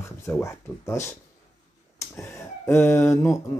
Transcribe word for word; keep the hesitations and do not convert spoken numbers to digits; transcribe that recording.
خمسة واحد ثلاثة عشر. آه.